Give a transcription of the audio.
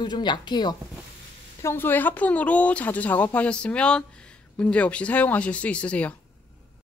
좀 약해요. 평소에 하품으로 자주 작업하셨으면 문제없이 사용하실 수 있으세요.